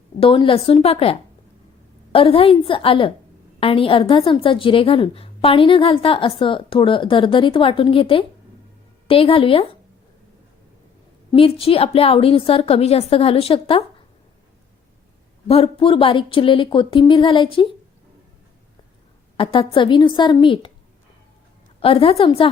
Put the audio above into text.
2 लसूण पाकळ्या, अर्धा इंच आलं आणि अर्धा चमचा जिरे घालून पाणी न घालता असं थोडं दरदरीत वाटून घेते, ते घालूया. मिरची आपल्या आवडीनुसार कमी जास्त घालू शकता. भरपूर बारीक चिरलेली कोथिंबीर घालायची. आता चवीनुसार मीठ, अर्धा चमचा.